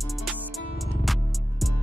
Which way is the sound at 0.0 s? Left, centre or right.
Centre.